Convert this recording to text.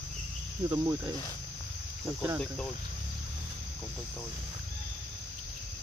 យកតែមួយទៅយកច្រើនទៅ តូចកូនតូចតូច។